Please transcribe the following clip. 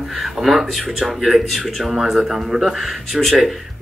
Ama diş fırçam, yedek diş fırçam var zaten burada. Şimdi şey.